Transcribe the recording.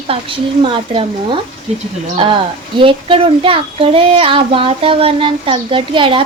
పక్షులు మాత్రము పిచ్చుకలు ఎక్కడుంటే అక్కడే ఆ వాతావరణానికి తగ్గట్టుగా అడాప్ట్.